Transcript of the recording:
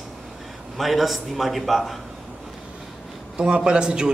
Midas Dimagiba. Ito nga pala si June.